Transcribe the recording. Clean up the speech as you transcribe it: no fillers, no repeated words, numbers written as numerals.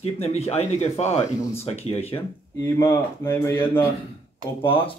Gibt nämlich eine Gefahr in unserer Kirche. Ima naime jedna opasnost.